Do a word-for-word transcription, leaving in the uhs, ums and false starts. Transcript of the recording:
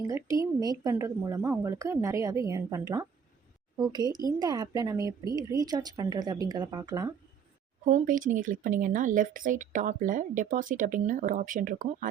நீங்கள் team make பண்ணுறது மூலமாக உங்களுக்கு நிறையாவே ஏர்ன் பண்ணலாம். ஓகே, இந்த ஆப்பில் நம்ம எப்படி ரீசார்ஜ் பண்ணுறது அப்படிங்கிறத பார்க்கலாம். ஹோம் பேஜ் நீங்கள் கிளிக் பண்ணிங்கன்னா லெஃப்ட் சைட் டாப்பில் டெபாசிட் அப்படின்னு ஒரு ஆப்ஷன் இருக்கும்.